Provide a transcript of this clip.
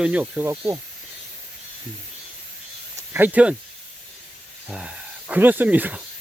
없어갖고 하여튼 그렇습니다.